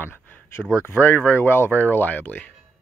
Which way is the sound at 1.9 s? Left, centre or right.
Left.